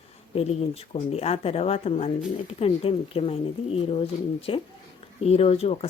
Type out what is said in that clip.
వెలిగించుకోండి. ఆ తర్వాత అన్నిటికంటే ముఖ్యమైనది ఈ రోజు నుంచే ఈరోజు ఒక